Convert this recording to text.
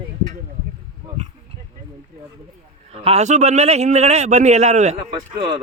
ಆ ಹಸು ಬಂದಮೇಲೆ ಹಿಂದ್ಗಡೆ ಬನ್ನಿ ಎಲ್ಲರೂ. ಫಸ್ಟ್.